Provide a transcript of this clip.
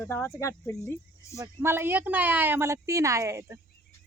दावाच गाठ पडली. बघ, मला एक नाही आया, मला तीन आया आहेत.